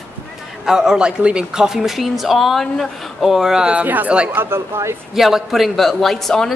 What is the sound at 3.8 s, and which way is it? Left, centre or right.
Speech, right.